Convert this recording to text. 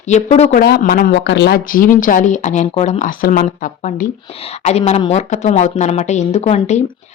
ఎప్పుడూ కూడా మనం ఒకరిలా జీవించాలి అని అనుకోవడం అస్సలు మన తప్పండి. అది మన మూర్ఖత్వం అవుతుందన్నమాట. ఎందుకు అంటే